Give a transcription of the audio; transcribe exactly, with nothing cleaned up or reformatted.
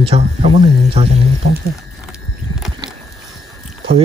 Cho các món này cho cho nó tốt.